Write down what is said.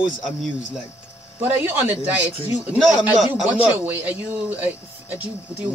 Always amused, like. But are you on a diet? No, I'm not. Do you watch your weight? Do you